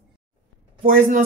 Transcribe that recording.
Pues nos